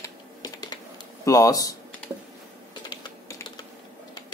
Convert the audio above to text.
plus.